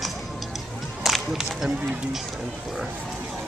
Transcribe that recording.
What's MBD stand for?